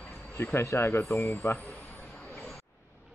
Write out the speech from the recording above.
去看下一个动物吧。